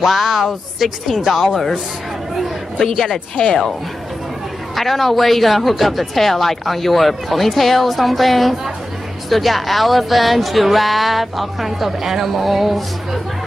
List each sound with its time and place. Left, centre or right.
0.0 s a woman's voice: centre
4.7 s a woman's voice: centre